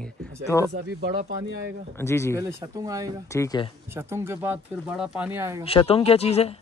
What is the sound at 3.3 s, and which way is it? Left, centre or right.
Speech, centre.